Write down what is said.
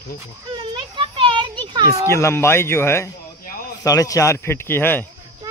इसकी लंबाई जो है 4.5 फीट की है।